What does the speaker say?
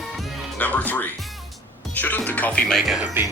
Number 3. Shouldn't the coffee maker have been